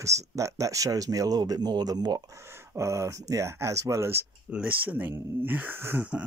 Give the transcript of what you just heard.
Because that shows me a little bit more than what, yeah, as well as listening.